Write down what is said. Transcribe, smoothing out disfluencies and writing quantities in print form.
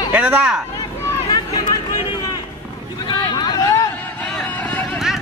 ए दादा।